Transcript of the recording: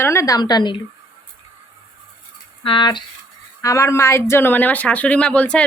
কারণে দামটা নিল। আর আমার মায়ের জন্য, মানে আমার শাশুড়ি মা বলছে।